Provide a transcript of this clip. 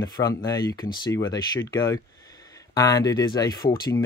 The front there, you can see where they should go, and it is a 14